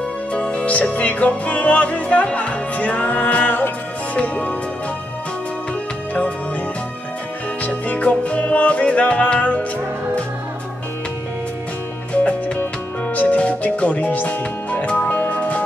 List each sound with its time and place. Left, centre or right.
0.3 s music: left
7.6 s music: left
12.1 s music: left